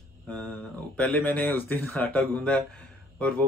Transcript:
पहले मैंने उस दिन आटा गूंदा है और वो।